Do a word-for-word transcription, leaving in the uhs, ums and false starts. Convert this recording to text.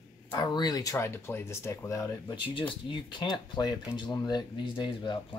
I really tried to play this deck without it, but you just, you can't play a Pendulum deck these days without playing.